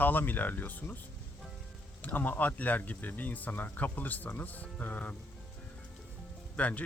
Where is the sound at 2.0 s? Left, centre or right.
Left.